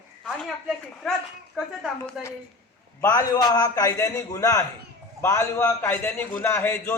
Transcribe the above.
आणि आपल्या क्षेत्रात कसं थांबवता येईल? बालविवाह हा कायद्याने गुन्हा आहे. बालविवाह कायद्याने गुन्हा आहे. जो